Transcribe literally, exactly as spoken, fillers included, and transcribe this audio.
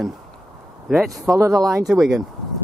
Let's follow the line to Wigan.